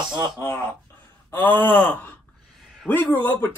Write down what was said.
We grew up with